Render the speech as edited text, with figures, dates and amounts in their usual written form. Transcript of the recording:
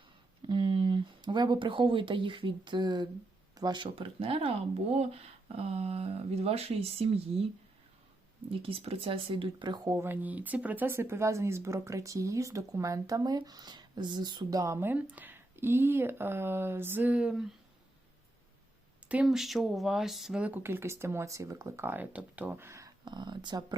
Ви або приховуєте їх від вашого партнера, або від вашої сім'ї. Якісь процеси йдуть приховані. І ці процеси пов'язані з бюрократією, з документами, з судами і з тим, що у вас велику кількість емоцій викликає. Тобто ця